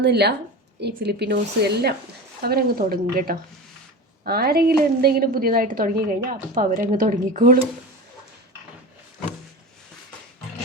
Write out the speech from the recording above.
എന്നില്ല, ഈ ഫിലിപ്പിനോസ് എല്ലാം അവരങ്ങ് തുടങ്ങും കേട്ടോ. ആരെങ്കിലും എന്തെങ്കിലും പുതിയതായിട്ട് തുടങ്ങി കഴിഞ്ഞാൽ അപ്പം അവരങ്ങ് തുടങ്ങിക്കോളും.